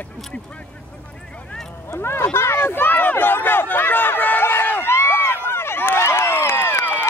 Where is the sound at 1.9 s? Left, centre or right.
Left.